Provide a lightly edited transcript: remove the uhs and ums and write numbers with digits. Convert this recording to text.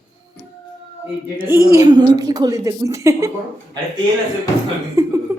এই মুখই খুলে দেখবি। আরে তেল আছে।